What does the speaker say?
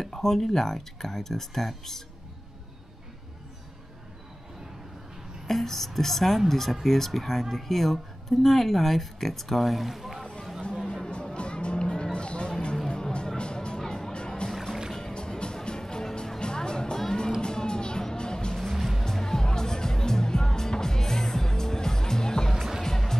Holy light guides our steps. As the sun disappears behind the hill, the nightlife gets going.